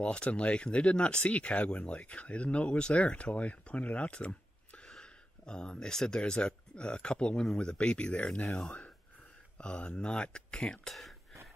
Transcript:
Boston Lake, and they did not see Cagwin Lake. They didn't know it was there until I pointed it out to them. They said there's a couple of women with a baby there now, not camped.